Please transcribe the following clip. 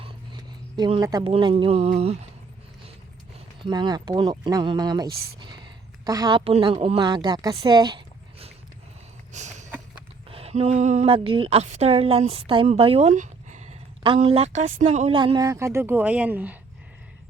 Yung natabunan yung mga puno ng mga mais kahapon ng umaga kasi nung mag after lunch time ba yun? Ang lakas ng ulan, mga kadugo. Ayan oh.